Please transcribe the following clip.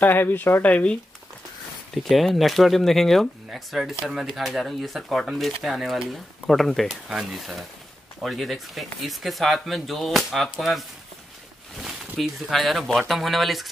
Heavy shirt heavy, ठीक है। Next variety हम देखेंगे अब। Next variety sir मैं दिखाने जा रहा हूँ, ये sir cotton base पे आने वाली है। कॉटन पे, हाँ जी सर। और ये देख सकते हैं इसके साथ में जो आपको मैं पीस दिखाने जा रहा हूँ, बॉटम होने वाली इसके।